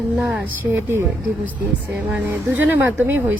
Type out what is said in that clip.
না, সে ডিভোর্স দিয়েছে, মানে দুজনের মাধ্যমেই হয়েছে।